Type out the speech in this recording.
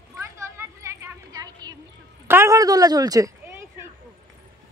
কার ঘরে দোলনা ঝুলছে?